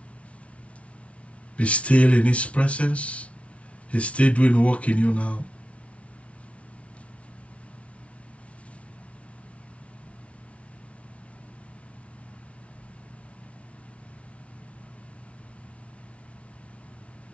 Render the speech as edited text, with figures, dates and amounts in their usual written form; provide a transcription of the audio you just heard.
Be still in His presence. He's still doing work in you now.